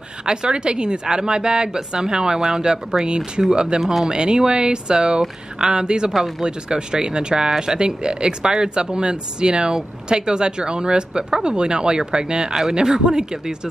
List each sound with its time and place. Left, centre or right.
0.3 s speech: right
3.8 s speech: centre
4.1 s speech: centre